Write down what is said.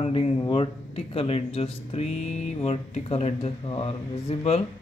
Vertical edges, three vertical edges are visible.